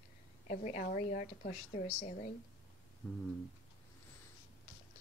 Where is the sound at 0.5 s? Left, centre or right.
Left.